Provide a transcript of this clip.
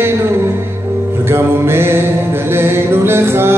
וגם עומד עלינו לך.